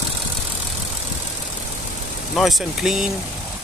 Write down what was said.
Nice and clean.